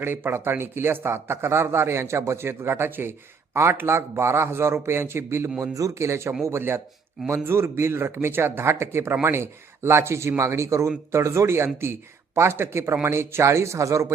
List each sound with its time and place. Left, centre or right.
0.0 s a man's voice: right
5.7 s a man's voice: right